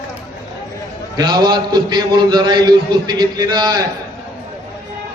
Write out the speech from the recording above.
गावात कुस्ती आहे म्हणून जराही लूज कुस्ती घेतली नाही.